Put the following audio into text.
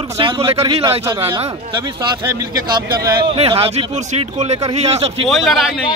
Seat को लेकर ही लड़ाई चल रहा है ना, सभी साथ है, मिलकर काम कर रहे हैं। नहीं, हाजीपुर सीट को लेकर ही कोई लड़ाई नहीं।